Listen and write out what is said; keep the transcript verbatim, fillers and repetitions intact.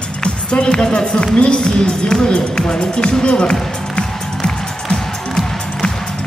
Стали кататься вместе и сделали маленький шедевр.